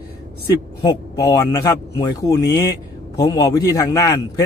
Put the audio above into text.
16 ปอนด์นะครับมวยคู่นี้ผมออกไปที่ทางด้านเพ